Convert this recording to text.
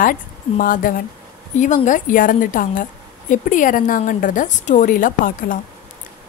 மாதவன் இவங்க இறந்துட்டாங்க. எப்படி இறந்தாங்கன்றத ஸ்டோரியில் பார்க்கலாம்.